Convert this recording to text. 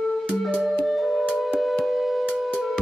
(no speech)